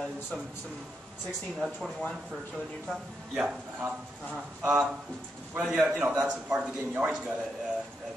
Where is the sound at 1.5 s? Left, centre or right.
Centre.